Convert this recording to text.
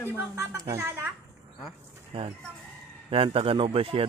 Yan. Ha? Yan. Yan, taga Nova Ecija.